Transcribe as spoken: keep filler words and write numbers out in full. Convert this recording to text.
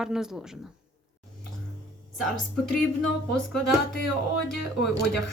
Гарно зложено. Зараз потрібно поскладати одяг, ой, одяг.